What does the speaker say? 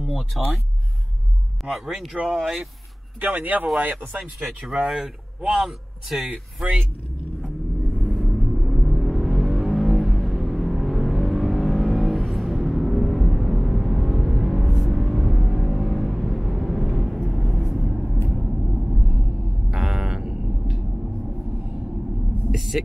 More time. Right, we're in drive, going the other way up the same stretch of road. 1, 2, 3. And